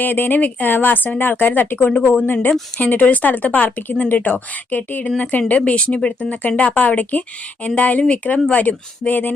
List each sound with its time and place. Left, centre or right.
0.0 s speech: left